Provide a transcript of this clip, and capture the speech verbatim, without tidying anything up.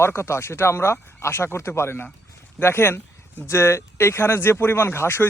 হওয়ার কথা সেটা আমরা আশা করতে পারি না। দেখেন যে এইখানে যে পরিমাণ ঘাস হয়েছে।